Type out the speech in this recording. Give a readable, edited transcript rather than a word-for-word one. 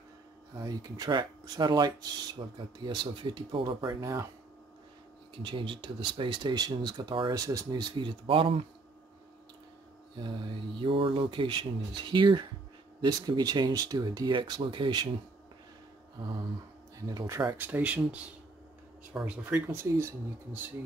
You can track satellites. So I've got the SO50 pulled up right now. You can change it to the space station. It's got the RSS news feed at the bottom. Your location is here. This can be changed to a DX location, and it'll track stations as far as the frequencies, and you can see